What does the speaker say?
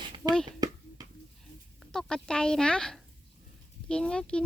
อุ้ย ตกใจนะ กินก็กิน